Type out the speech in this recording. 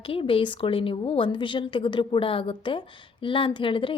ಬೇಯಿಸ್ಕೊಳ್ಳಿ ನೀವು. ಒಂದು ವಿಷಲ್ ತೆಗೆದ್ರೂ ಕೂಡ ಆಗುತ್ತೆ, ಇಲ್ಲ ಅಂತ ಹೇಳಿದರೆ.